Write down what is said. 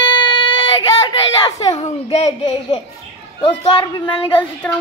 क्या से होंगे गे दोस्तों, अरबी मैंने गलती तरह।